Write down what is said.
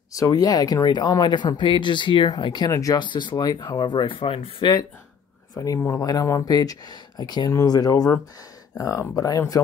So yeah, I can read all my different pages here. I can adjust this light however I find fit. If I need more light on one page, I can move it over. But I am filming.